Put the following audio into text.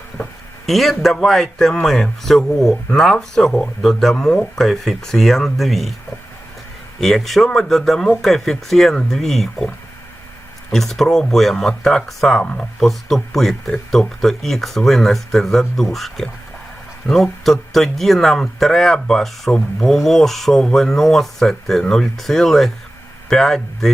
І давайте ми всього-навсього додамо коефіцієнт двійку. І якщо ми додамо коефіцієнт двійку і спробуємо так само поступити, тобто х винести за дужки, ну, то тоді нам треба, щоб було що виносити 0,5.